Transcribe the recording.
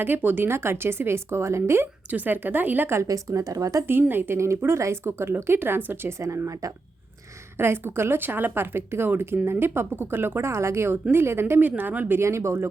అలాగే పుదీనా కట్ చేసి వేసుకోవాలండి. చూసారు కదా, ఇలా కలిపేసుకున్న తర్వాత దీన్ని అయితే నేను ఇప్పుడు రైస్ కుక్కర్లోకి ట్రాన్స్ఫర్ చేశాను అనమాట. రైస్ కుక్కర్లో చాలా పర్ఫెక్ట్గా ఉడికిందండి. పప్పు కుక్కర్లో కూడా అలాగే అవుతుంది. లేదంటే మీరు నార్మల్ బిర్యానీ బౌల్లో.